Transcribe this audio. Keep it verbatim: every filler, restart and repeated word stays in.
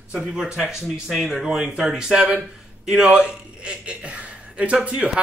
Some people are texting me saying they're going thirty-seven. You know, it, it, it's up to you. How